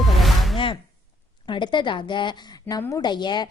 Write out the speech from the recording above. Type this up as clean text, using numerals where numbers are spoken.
கொள்ளலாங்க. அடுத்ததாக நம்முடைய